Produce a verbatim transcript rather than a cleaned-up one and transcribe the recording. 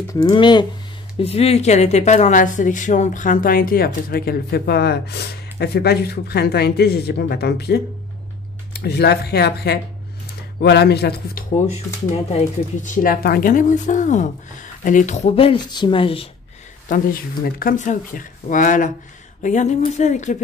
Mais vu qu'elle n'était pas dans la sélection printemps-été, après c'est vrai qu'elle fait pas, elle fait pas du tout printemps-été, j'ai dit bon bah tant pis, je la ferai après. Voilà, mais je la trouve trop choupinette avec le petit lapin. Regardez-moi ça, elle est trop belle cette image. Attendez, je vais vous mettre comme ça au pire. Voilà, regardez-moi ça avec le